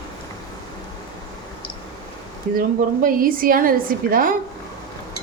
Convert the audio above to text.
இது ரொம்ப ரொம்ப ஈஸியான ரெசிபி தான்.